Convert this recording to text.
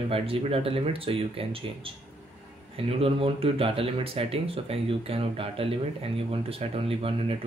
GB data limit, so you can change. And you don't want to data limit setting, so then you can have data limit and you want to set only 100 to.